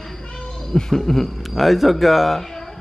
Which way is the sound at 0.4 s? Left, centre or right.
Centre.